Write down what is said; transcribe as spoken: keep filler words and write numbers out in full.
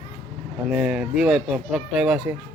અને દીવાય પણ પ્રગટાવ્યા છે.